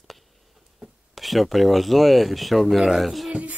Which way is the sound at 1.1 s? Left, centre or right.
Centre.